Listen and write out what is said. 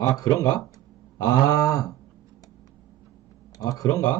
아, 그런가? 아, 그런가?